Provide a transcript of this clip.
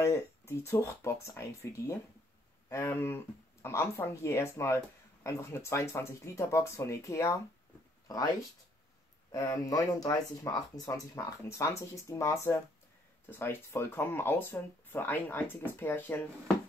Die Zuchtbox ein für die. Am Anfang hier erstmal einfach eine 22 Liter Box von Ikea. Reicht. 39 x 28 x 28 ist die Maße. Das reicht vollkommen aus für ein einziges Pärchen.